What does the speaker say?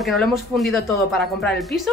Porque no lo hemos fundido todo para comprar el piso.